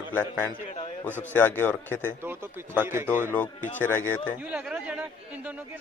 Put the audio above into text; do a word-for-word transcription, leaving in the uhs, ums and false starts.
Black pant, वो सबसे आगे और रखे थे, बाकी दो लोग पीछे रह गए थे।